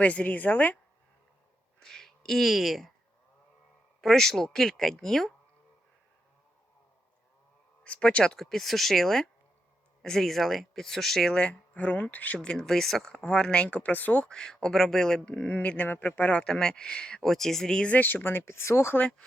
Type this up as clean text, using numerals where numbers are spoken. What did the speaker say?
Ви зрізали, і пройшло кілька днів. Спочатку підсушили, зрізали, підсушили ґрунт, щоб він висох, гарненько просох, обробили мідними препаратами оці зрізи, щоб вони підсохли.